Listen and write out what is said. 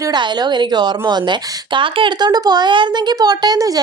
ഒരു ഡയലോഗ് എനിക്ക് ഓർമ്മ വന്നേ. കാക്ക എടുത്തോണ്ട് പോയായിരുന്നെങ്കിൽ പോട്ടെ എന്ന്.